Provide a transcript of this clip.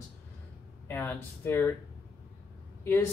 And there is